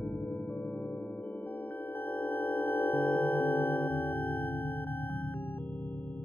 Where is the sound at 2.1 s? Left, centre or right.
Left.